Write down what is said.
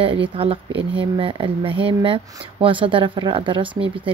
اللي يتعلق بإنهاء المهام. وصدر في الرائد الرسمي.